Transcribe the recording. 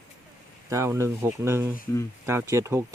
9161 976